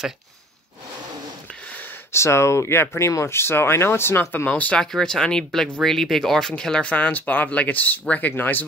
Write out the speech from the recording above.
So yeah, pretty much. So I know it's not the most accurate to any like really big Orphenkiller fans, but like it's recognizable.